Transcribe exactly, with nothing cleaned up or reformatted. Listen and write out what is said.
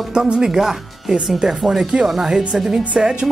Optamos ligar esse interfone aqui, ó, na rede cento e vinte e sete.